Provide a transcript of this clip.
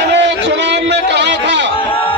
मैंने चुनाव में कहा था।